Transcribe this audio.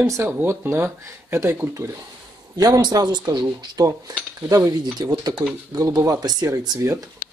Вот на этой культуре. Я вам сразу скажу, что когда вы видите вот такой голубовато-серый цвет,